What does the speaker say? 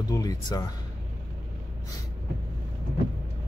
Ulica.